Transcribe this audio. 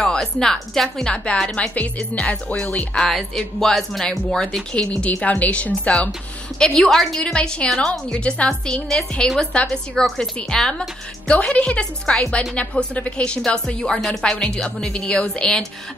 All. It's not, definitely not bad, and my face isn't as oily as it was when I wore the KVD foundation. So if you are new to my channel, you're just now seeing this, hey, what's up? It's your girl Chrissy M. Go ahead and hit the subscribe button and that post notification bell so you are notified when I do upload new videos. And